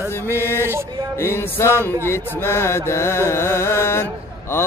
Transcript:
İnsan gitmeden.